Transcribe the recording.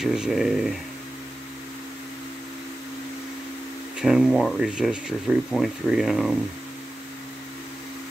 Is a 10 watt resistor, 3.3 ohm.